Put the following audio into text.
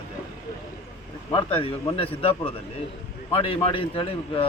ಮಾಡ್ತಾ ಇದೀವಿ. ಇವಾಗ ಮೊನ್ನೆ ಸಿದ್ದಾಪುರದಲ್ಲಿ ಮಾಡಿ ಮಾಡಿ ಅಂತೇಳಿ.